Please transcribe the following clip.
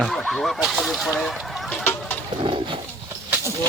જોવા તો ખબર પડે.